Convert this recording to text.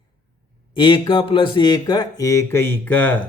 ಏಕ ಪ್ಲಸ್ ಏಕ ಏಕೈಕ.